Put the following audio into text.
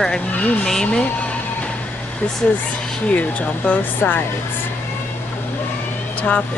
I mean, you name it. This is huge on both sides. Top